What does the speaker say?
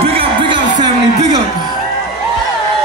Big up, big up, family, big up.